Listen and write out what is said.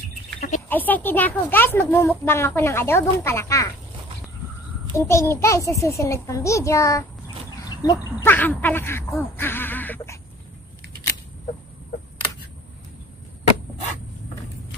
Okay. Excited na ako guys, magmumukbang ako ng adobong palaka. Hintayin nyo guys sa susunod pang video. Mukbang palaka kokak.